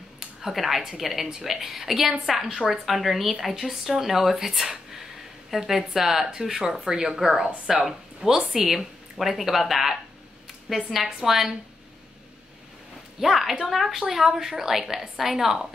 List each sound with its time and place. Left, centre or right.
0.4 s a woman's voice: centre
6.9 s speech: right
7.2 s speech: centre
8.3 s speech: centre
8.6 s a woman's voice: centre
13.2 s speech: centre